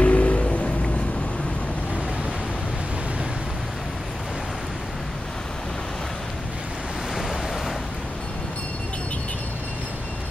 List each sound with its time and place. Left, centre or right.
0.0 s vehicle: left